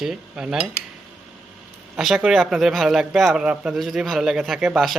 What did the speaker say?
বানাই। আশা করি আপনাদের ভালো লাগবে। আর আপনাদের যদি ভালো লেগে থাকে বাসায়।